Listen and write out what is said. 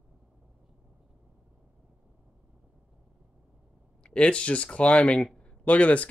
It's just climbing. Look at this,